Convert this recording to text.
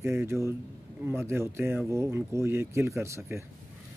के जो मादे होते हैं वो उनको ये किल कर सके।